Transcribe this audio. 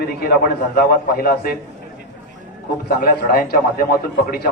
देखील आपण झंझावात पाहिला असेल. खूप चांगल्या चढायांच्या माध्यमातून पकडीच्या.